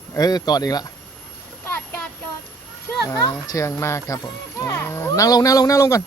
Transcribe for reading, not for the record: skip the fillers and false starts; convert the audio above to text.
เออกอดอีกละ กอดกอดกอดเชื่องเนาะ เชื่องมากครับผม นั่งลงนั่งลงนั่งลงก่อน